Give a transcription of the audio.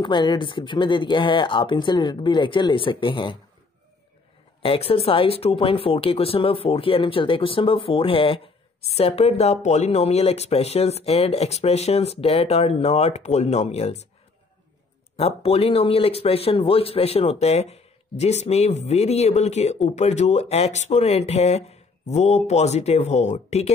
मैंने डिस्क्रिप्शन में दे दिया है, आप इनसे रिलेटेड भी लेक्चर ले सकते हैं। एक्सरसाइज 2.4 के क्वेश्चन नंबर 4 के यानी चलते हैं। क्वेश्चन नंबर 4 है separate the polynomial expressions and expressions that are not polynomials. अब पॉलिनोमियल एक्सप्रेशन वो एक्सप्रेशन होता है जिसमें वेरिएबल के ऊपर जो एक्सपोनेंट है वो पॉजिटिव हो, ठीक है।